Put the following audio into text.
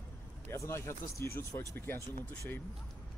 Wer von euch hat das Tierschutzvolksbegehren schon unterschrieben?